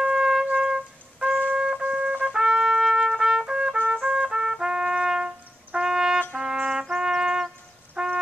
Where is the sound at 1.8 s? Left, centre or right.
Right.